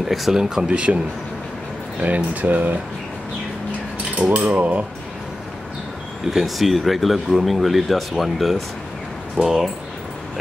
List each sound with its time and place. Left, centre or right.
0.1 s speech: centre; by 2.7 s right
4.6 s speech: right
6.3 s speech: centre